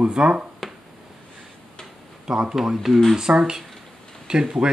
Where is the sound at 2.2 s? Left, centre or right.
Centre.